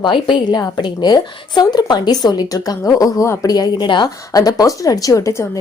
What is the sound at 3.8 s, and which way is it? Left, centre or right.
Speech, left.